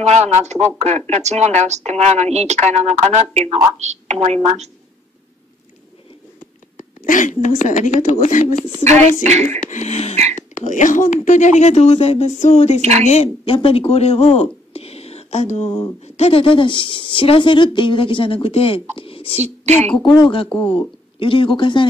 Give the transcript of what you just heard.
もらうのはすごく拉致問題を知ってもらうのにいい機会なのかなっていうのは思います。なおさん、ありがとうございます。素晴らしいです。いや、本当にありがとうございます。そうですよね。やっぱりこれを、ただただ知らせるっていうだけじゃなくて、知って心がこう、揺り動かされ